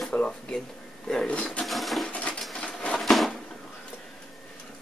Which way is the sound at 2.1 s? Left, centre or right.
Left.